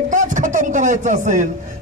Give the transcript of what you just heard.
एकदाच खतम करायचं असेल.